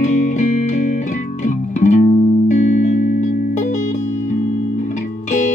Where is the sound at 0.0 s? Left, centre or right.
Left.